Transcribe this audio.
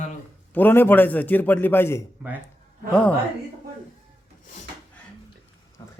पुरं नाही फोडायचं, चीर पडली पाहिजे. बाहेर. हां. बाहेर इथं पडलं.